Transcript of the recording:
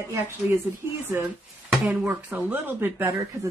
It actually is adhesive and works a little bit better because